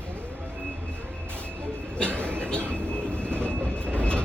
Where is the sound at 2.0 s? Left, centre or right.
Right.